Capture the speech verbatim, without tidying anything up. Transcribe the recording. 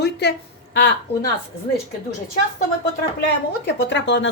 А у нас знижки дуже часто ми потрапляємо. От я потрапила на